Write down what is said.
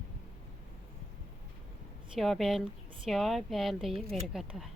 Siyah bel variegata.